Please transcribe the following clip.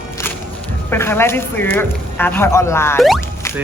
เป็นครั้งแรกที่ซื้ออาร์ตทอยออนไลน์